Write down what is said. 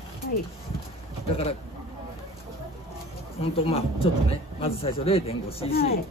はい。だから本当まあちょっとね、まず最初 0.5cc。